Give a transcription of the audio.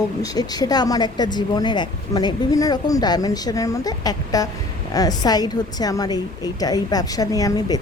সেটা আমার একটা জীবনের এক মানে বিভিন্ন রকম ডায়মেনশনের মধ্যে একটা সাইড হচ্ছে আমার এই ব্যবসা নিয়ে আমি।